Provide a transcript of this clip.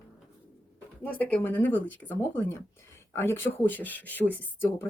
Ну, ось таке в мене невеличке замовлення. А якщо хочеш щось з цього.